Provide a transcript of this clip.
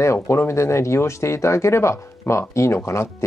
お好みでね、利用していただければ、まあいいのかなって。